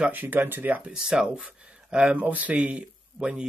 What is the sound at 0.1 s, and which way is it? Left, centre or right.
Speech, right.